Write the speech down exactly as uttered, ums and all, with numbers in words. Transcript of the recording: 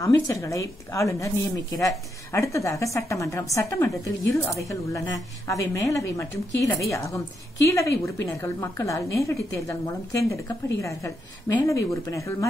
அமைச்சர்களை ஆளுநர் நியமிக்கிறார். அடுத்ததாக சட்டமன்றம். சட்டமன்றத்தில் இரு அவைகள் உள்ளன. அவை மேலவை மற்றும் கீழவை ஆகும். கீழவை உறுப்பினர்கள் மக்களால் நேரடி தேர்தல் மூலம் தேர்ந்தெடுக்கப்படுகிறார்கள். மேலவை உறுப்பினர்கள்.